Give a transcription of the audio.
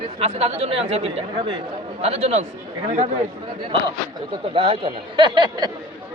আজকে তাদের জন্য আনছি, এই তিনটা তাদের জন্য আনছি। হ্যাঁ। এটা তো ডাহাইতো না।